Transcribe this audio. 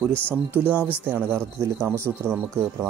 ഒരു സന്തുലിതാവസ്ഥയാണ് യഥാർത്ഥത്തിൽ കാമസൂത്രം നമുക്ക് പ്രദാനം.